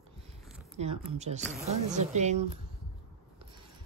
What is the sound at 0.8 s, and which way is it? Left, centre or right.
A woman's voice, centre.